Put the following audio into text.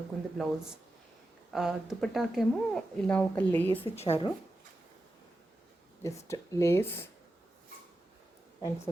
ఉంది బ్లౌజ్. దుపట్టాకేమో ఇలా ఒక లేస్ ఇచ్చారు, just Lay's and.